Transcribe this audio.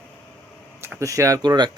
আপনি শেয়ার করে রাখতে।